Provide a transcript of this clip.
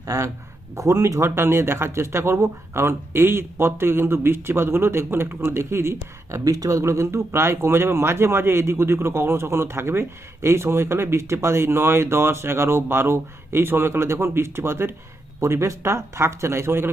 ঘূর্ণিঝড়টা নিয়ে দেখার চেষ্টা করব, কারণ এই পর থেকে কিন্তু বৃষ্টিপাতগুলো দেখবেন, একটুখানি দেখিয়ে দিই, বৃষ্টিপাতগুলো কিন্তু প্রায় কমে যাবে। মাঝে মাঝে এদিক ওদিক করে কখনো সখনো থাকবে। এই সময়কালে বৃষ্টিপাত এই 9, 10, 11, 12 এই সময়কালে দেখুন বৃষ্টিপাতের পরিবেশটা থাকছে না। এই সময়কালে।